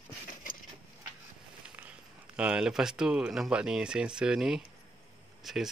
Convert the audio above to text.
Lepas tu nampak ni sensor ni. Sensor.